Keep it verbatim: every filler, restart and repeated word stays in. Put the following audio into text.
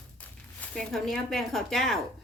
แป้งข้าวเหนียวแป้งข้าวเจ้า